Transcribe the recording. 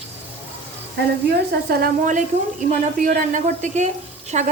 Hello viewers, আসসালামু আলাইকুম। ইমনা প্রিয় রান্নাঘর থেকে স্বাগত।